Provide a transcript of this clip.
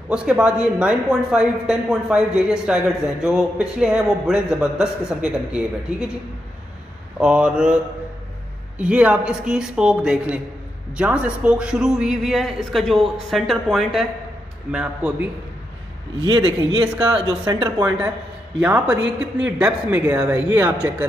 उसके बाद ये 9.5 10.5 JJ स्टैगर्ड्स हैं, जो पिछले हैं वो बड़े ज़बरदस्त किस्म के कनकेव है, ठीक है जी। और ये आप इसकी स्पोक देख लें, जहाँ से स्पोक शुरू हुई हुई है, इसका जो सेंटर पॉइंट है, मैं आपको अभी ये देखें, ये इसका जो सेंटर पॉइंट है, यहाँ पर ये कितनी डेप्थ में गया हुआ है, ये आप चेक करें।